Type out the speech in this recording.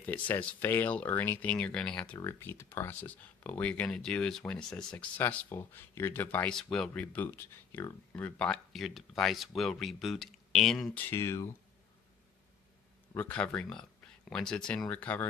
If it says fail or anything, you're going to have to repeat the process. But what you're going to do is when it says successful, your device will reboot. Your device will reboot into recovery mode. Once it's in recovery